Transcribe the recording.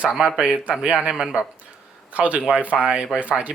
สามารถไปอนุญาตให้มันแบบ เข้าถึง Wi-Fi ที่